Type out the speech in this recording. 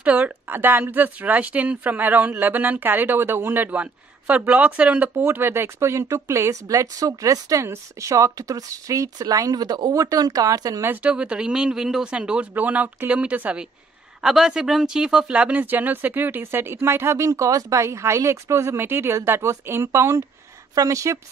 After, the ambulances rushed in from around Lebanon, carried over the wounded one. For blocks around the port where the explosion took place, blood-soaked residents shocked through streets lined with the overturned cars and messed up with the remained windows and doors blown out kilometers away. Abbas Ibrahim, chief of Lebanese General Security, said it might have been caused by highly explosive material that was impounded from a ship.